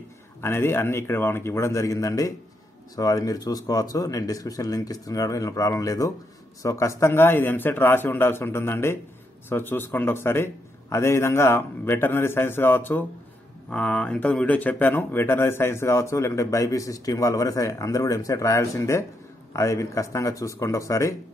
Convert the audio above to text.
అనేది అన్ని ఇక్కడ మనకి ఇవ్వడం జరిగిందండి. సో అది మీరు చూసుకోవచ్చు. నేను డిస్క్రిప్షన్ లింక్ ఇస్తున్నాను కాబట్టి ఇలా ప్రాబ్లం లేదు. సో ఖచ్చితంగా ఇది ఎంసెట్ రాసి ఉండాల్సి ఉంటుందండి. సో చూసుకోండి ఒకసారి. అదేవిధంగా వెటర్నరీ సైన్స్ కావచ్చు, ఇంత వీడియో చెప్పాను, వెటర్నరీ సైన్స్ కావచ్చు, లేకుంటే బైపీసీ స్ట్రీమ్ వాళ్ళు ఎవరైనా సరే అందరూ కూడా ఎంసెట్ రాయాల్సిందే. అది మీరు ఖచ్చితంగా చూసుకోండి ఒకసారి.